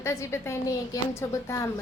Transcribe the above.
માતાજી બધાને કેમ છો બધા?